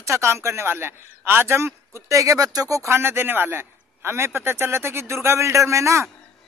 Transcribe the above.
अच्छा काम करने वाले हैं। आज हम कुत्ते के बच्चों को खाना देने वाले हैं। हमें पता चला था कि दुर्गा बिल्डर में ना।